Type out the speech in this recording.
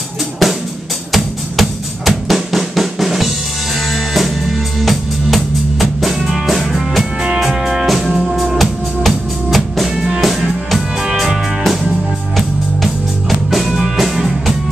(no speech)